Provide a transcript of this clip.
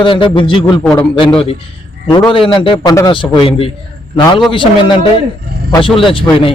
అంటే బ్రిడ్జి కూలిపోవడం రెండోది. మూడోది ఏంటంటే పంట నష్టపోయింది. నాలుగో విషయం ఏంటంటే పశువులు చచ్చిపోయినాయి.